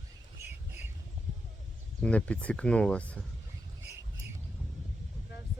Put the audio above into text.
Не підсікнулася. Треба.